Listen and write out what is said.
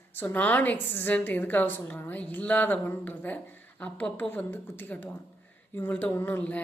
So நான் existent எதுக்காக சொல்கிறாங்கன்னா, இல்லாதவன்றதை அப்பப்போ வந்து குத்தி காட்டுவாங்க. இவங்கள்ட்ட ஒன்றும் இல்லை.